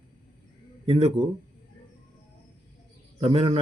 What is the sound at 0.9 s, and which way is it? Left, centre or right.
Speech, right.